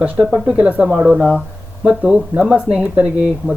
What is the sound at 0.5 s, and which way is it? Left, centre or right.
Speech, right.